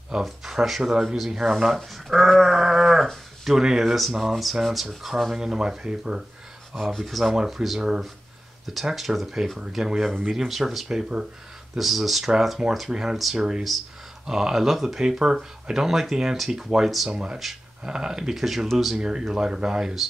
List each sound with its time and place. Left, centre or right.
0.2 s speech: centre
6.7 s speech: centre
13.4 s speech: centre
18.9 s speech: centre